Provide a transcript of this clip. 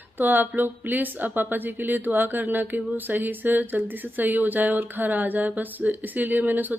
तो आप लोग प्लीज़ आप पापा जी के लिए दुआ करना कि वो सही से जल्दी से सही हो जाए और घर आ जाए। बस इसीलिए मैंने सोचा।